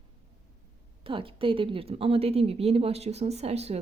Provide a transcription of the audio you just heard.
Takip de edebilirdim. Ama dediğim gibi yeni başlıyorsanız her sırada.